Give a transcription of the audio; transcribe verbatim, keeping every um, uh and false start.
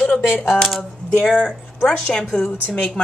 Little bit of their brush shampoo to make my